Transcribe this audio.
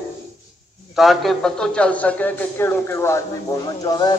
ताकि पतो चल सके कि केड़ो केड़ो आदमी बोलना चाहे।